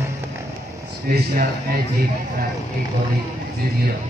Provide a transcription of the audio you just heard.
Special Magic Kategori Junior.